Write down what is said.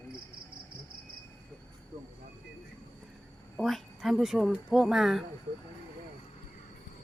โอ้ย ท่านผู้ชมโพมา